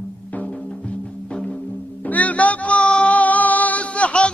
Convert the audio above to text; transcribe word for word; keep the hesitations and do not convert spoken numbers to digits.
بالمقاس.